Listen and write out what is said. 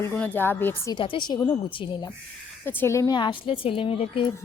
যা বেডশিট আছে সেগুলো গুছিয়ে নিলাম। তো ছেলে মেয়ে আসলে ছেলে মেয়েদেরকে।